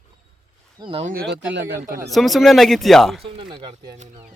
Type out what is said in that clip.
ನಮ್ಗೆ ಗೊತ್ತಿಲ್ಲ ಅಂತ ಅನ್ಕೊಂಡಿದ್ದೆ. ಸುಮ್ ಸುಮ್ಮನೆ ನಗಿತೀಯಾ? ಸುಮ್ಮನೆ ನಗಾಡ್ತೀಯ ನೀನು.